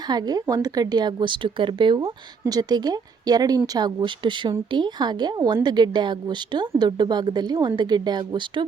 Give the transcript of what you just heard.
ಹಾಗೆ ಒಂದು ಕಡ್ಡಿ ಆಗುವಷ್ಟು ಕರಿಬೇವು, ಜೊತೆಗೆ 2 ಇಂಚ್ ಆಗುವಷ್ಟು ಶುಂಠಿ, ಹಾಗೆ ಒಂದು ಗೆಡ್ಡೆ ಆಗುವಷ್ಟು ದೊಡ್ಡ ಭಾಗದಲ್ಲಿ ಒಂದು ಗೆಡ್ಡೆ ಆಗುವಷ್ಟು.